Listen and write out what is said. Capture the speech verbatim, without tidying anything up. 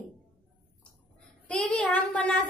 TV हम बना।